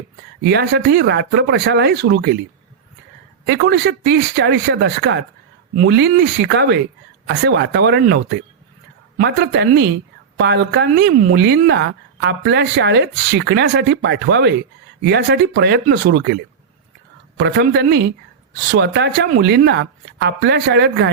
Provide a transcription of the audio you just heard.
यासाठी रात्रप्रशालाही सुरू केली. 1930-40च्या दशकात मुलींनी शिकावे असे वातावरण नव्हते. मात्र त्यांनी पालकांनी मुलींना आपल्या शाळेत शिकण्यासाठी पाठवावे यासाठी प्रयत्न सुरू केले. प्रथम त्यांनी स्वतःच्या मुलींना आपल्या शाळेत घालण्यासाठी.